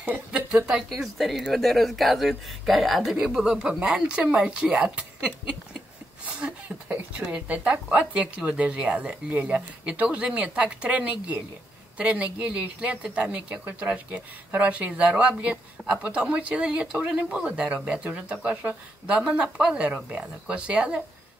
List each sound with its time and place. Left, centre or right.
0.3 s speech: centre
0.8 s speech: centre